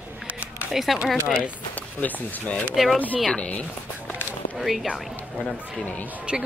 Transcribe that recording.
Please don't wear a vest. Listen to me. They're on here. Skinny. Where are you going? When I'm skinny. Trigger.